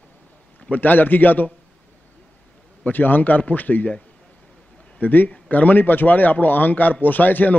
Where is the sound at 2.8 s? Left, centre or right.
Left.